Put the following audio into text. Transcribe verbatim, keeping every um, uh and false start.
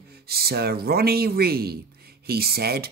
Sir Ronnie Ree. He said,